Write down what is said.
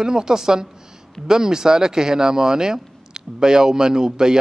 مختصا بەم مثالە کە هێنامەوانێ بە يوما و.